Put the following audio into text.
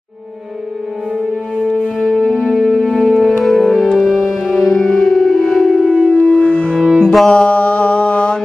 Ba.